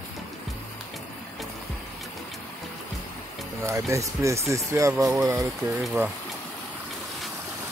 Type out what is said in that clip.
The best place is to have a whole little river.